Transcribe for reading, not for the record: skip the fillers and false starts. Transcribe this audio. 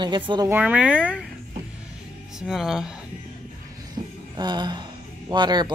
It gets a little warmer. Some little water.